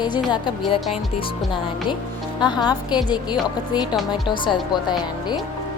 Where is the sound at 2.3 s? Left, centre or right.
Centre.